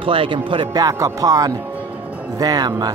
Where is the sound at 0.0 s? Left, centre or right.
Right.